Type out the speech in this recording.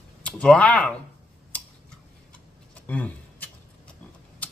So how?